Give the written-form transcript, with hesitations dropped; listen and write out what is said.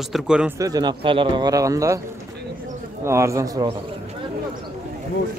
Салыштырып көрүңүздөр, жанагы тайларга караганда арзан сурап атат экен.